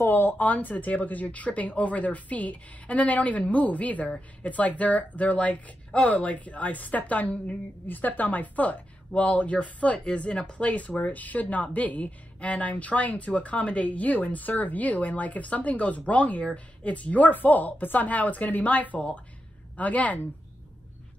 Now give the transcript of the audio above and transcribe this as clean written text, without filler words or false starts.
Fall onto the table because you're tripping over their feet, and then they don't even move either. It's like they're like, oh, like you stepped on my foot. Well, your foot is in a place where it should not be, and I'm trying to accommodate you and serve you, and like if something goes wrong here, it's your fault, but somehow it's going to be my fault. Again,